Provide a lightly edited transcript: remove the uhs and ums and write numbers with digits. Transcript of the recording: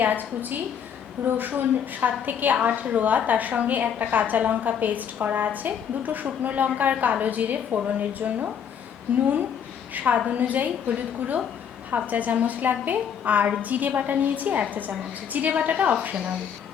পেঁয়াজ কুচি, রসুন 7 থেকে 8 রোয়া, তার সঙ্গে একটা কাঁচা লঙ্কা পেস্ট করা আছে, দুটো শুকনো লঙ্কা আর কালো জিরে ফোড়নের জন্য, নুন স্বাদ অনুযায়ী, হলুদ গুঁড়ো হাফ চা চামচ লাগবে, আর জিরে বাটা নিয়েছি 1 চা চামচ। জিরে বাটাটা অপশনাল।